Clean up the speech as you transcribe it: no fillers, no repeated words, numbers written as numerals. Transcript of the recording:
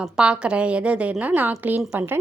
பார்க்குறேன், எது எதுன்னா நான் க்ளீன் பண்ணுறேன்.